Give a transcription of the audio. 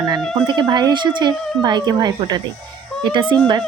এখন থেকে ভাই এসেছে, ভাইকে ভাইফোঁটা দিই। এটা সিম্বার।